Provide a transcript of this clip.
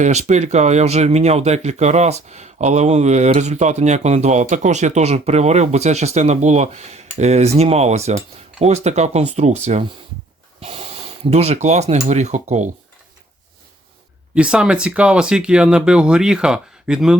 Шпилька я вже міняв декілька разів, але результату ніякого не давало. Також я теж приварив, бо ця частина була знімалася. Ось така конструкція. Дуже класний горіхокол. І саме цікаво, скільки я набив горіха від.